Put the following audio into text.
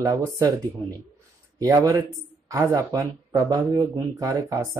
व सर्दी होणे. यावरच आज आपण प्रभावी व गुणकारक असा.